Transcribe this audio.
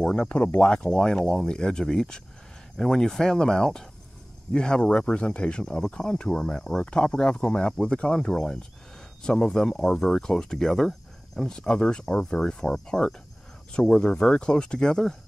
And I put a black line along the edge of each. And when you fan them out, you have a representation of a contour map or a topographical map with the contour lines. Some of them are very close together and others are very far apart. So where they're very close together,